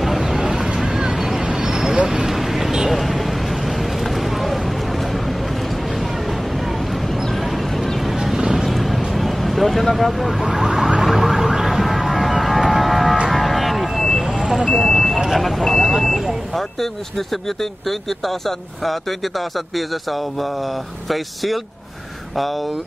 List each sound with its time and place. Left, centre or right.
0.2 s vehicle: centre
1.4 s vehicle: right
2.0 s a sound: centre
2.9 s vehicle: centre
4.0 s a sound: centre
7.7 s a sound: centre
8.2 s vehicle: centre
8.6 s a sound: centre
9.9 s speech: centre
10.4 s car alarm: centre
13.3 s vehicle: centre
15.1 s vehicle: centre
16.5 s speech: centre